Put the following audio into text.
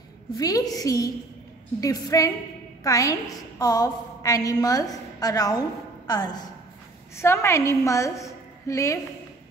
We see different kinds of animals around us. Some animals live